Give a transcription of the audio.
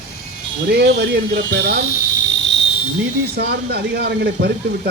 ஒரே வரி என்கிற பெயரால் நிதி சார்ந்த அதிகாரங்களை பறித்து விட்டார்.